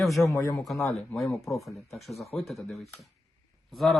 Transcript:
Вже в моєму каналі, в моєму профілі, так що заходьте та дивіться. Зараз.